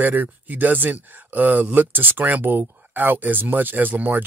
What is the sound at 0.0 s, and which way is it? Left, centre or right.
Speech, right.